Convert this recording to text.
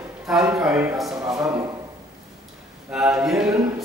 ታሪካዊ አሰፋፈር ነው። ይህንን